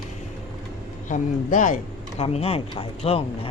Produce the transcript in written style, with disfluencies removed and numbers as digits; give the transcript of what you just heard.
ทำได้ทำง่ายขายคล่องนะ